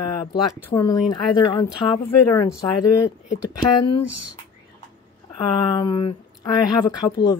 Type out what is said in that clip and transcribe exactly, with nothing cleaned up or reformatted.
Uh, black tourmaline either on top of it or inside of it. It depends. Um, I have a couple of